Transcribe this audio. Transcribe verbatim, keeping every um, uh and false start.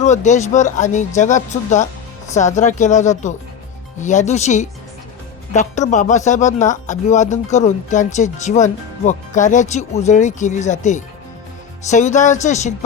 सर्व देशभर आणि जगातसुद्धा साजरा केला जातो. या दिवशी डॉक्टर बाबासाहेबांना अभिवादन करून त्यांचे जीवन व कार्याची उजळणी केली जाते. संविधानाचे शिल्प.